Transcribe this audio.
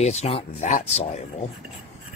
It's not that soluble.